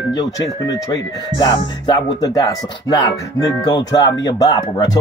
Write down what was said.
Your chest penetrated. Got me. Stop with the gossip. Nah, nigga gon' try me a bopper. I told